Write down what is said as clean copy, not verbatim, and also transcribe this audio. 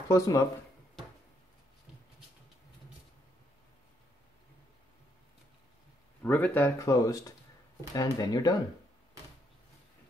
Close them up. Rivet that closed, and then you're done.